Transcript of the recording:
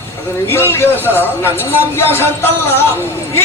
ಅದು ನಿನ್ನ ಅಭ್ಯಾಸ. ನನ್ನ ಅಭ್ಯಾಸ ಅಂತಲ್ಲ.